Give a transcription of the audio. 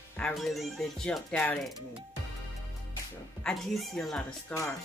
That jumped out at me. So I did see a lot of scarves.